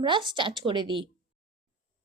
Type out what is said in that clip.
আমরা স্টার্ট করে দিই।